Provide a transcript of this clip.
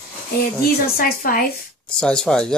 These are size 5. Size 5, yeah.